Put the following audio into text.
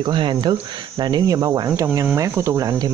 Có hai hình thức là nếu như bảo quản trong ngăn mát của tủ lạnh thì.